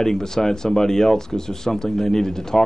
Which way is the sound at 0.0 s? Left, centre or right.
Centre.